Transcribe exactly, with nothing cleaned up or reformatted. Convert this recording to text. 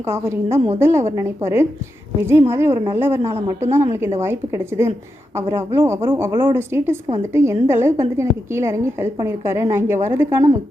காவேரியும் தான் முதல்ல அவர் நினைப்பார். விஜய் மாதிரி ஒரு நல்லவர்னால மட்டும்தான் நம்மளுக்கு இந்த வாய்ப்பு கிடைச்சிது. அவர் அவ்வளோ அவரும் அவளோட ஸ்டேட்டஸ்க்கு வந்துட்டு எந்த அளவுக்கு வந்துட்டு எனக்கு கீழே இறங்கி ஹெல்ப் பண்ணியிருக்காரு. நான் இங்கே வரதுக்கான.